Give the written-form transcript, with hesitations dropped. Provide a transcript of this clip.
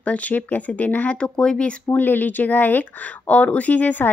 Shape कैसे देना है, तो कोई भी स्पून ले लीजिएगा एक, और उसी से सारे।